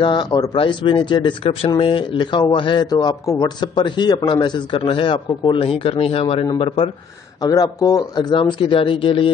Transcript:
और प्राइस भी नीचे डिस्क्रिप्शन में लिखा हुआ है, तो आपको व्हाट्सएप पर ही अपना मैसेज करना है, आपको कॉल नहीं करनी है हमारे नंबर पर। अगर आपको एग्ज़ाम्स की तैयारी के लिए।